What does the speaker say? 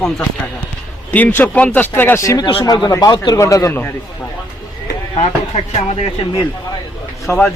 50 টাকা। 350 টাকা সীমিত সময়ের জন্য, 72 ঘন্টার জন্য। তারপর থাকছে আমাদের কাছে মিল্ক, সবার।